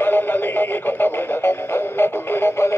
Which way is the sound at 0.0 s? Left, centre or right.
Left.